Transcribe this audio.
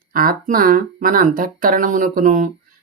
ఆత్మ మన అంతఃకరణమునకును.